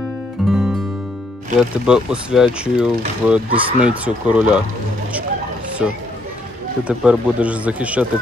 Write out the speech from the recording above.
Я тебе освячую в десницю короля. Все. Ти тепер будеш захищати.